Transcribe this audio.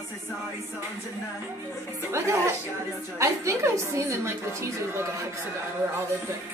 What the heck? I think I've seen in like the teasers like a hexagon where all the